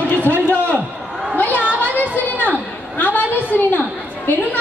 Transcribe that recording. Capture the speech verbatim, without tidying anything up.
कि छैन? मैले आवाजै सुनिनँ, आवाजै सुनिनँ। हेरौँ न।